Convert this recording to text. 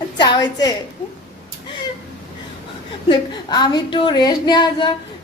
চা হয়েছে। আমি একটু রেস্ট নেওয়া যা।